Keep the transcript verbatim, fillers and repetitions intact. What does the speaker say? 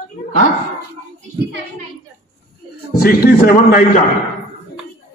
हाँ, sixty seven nine जा।